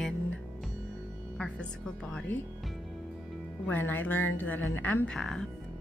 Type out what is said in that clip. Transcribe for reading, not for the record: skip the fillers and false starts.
In our physical body. When I learned that an empath